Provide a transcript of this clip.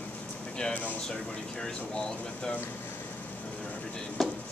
Again, almost everybody carries a wallet with them for their everyday needs.